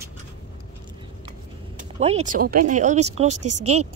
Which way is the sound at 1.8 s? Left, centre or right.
Right.